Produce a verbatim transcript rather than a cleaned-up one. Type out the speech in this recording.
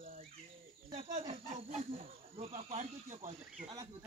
Ka do buju lo pa kwari ke ko. Ala.